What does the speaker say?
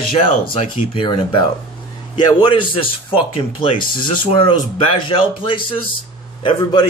Bagels I keep hearing about. Yeah, what is this fucking place? Is this one of those bagel places? Everybody